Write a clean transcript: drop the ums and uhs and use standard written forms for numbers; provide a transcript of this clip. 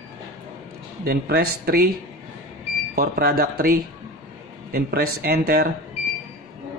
Then press 3 for product 3. Then press enter.